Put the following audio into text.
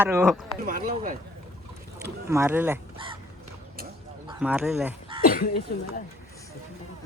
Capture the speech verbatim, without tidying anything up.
मारलेला आहे, मारलेला आहे.